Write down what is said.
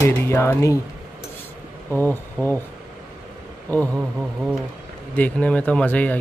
बिरयानी, ओहो ओहो हो, देखने में तो मज़ा ही आ।